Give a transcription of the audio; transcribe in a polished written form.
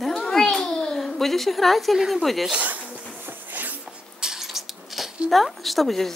Да. Будешь играть или не будешь? Да? Что будешь?